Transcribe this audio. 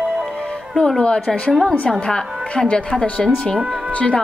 洛洛转身望向他，看着他的神情，知道。